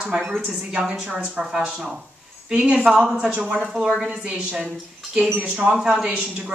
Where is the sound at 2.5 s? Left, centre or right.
Right.